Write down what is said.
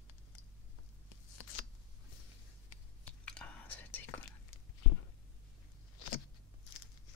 Oh, das fühlt sich cool an.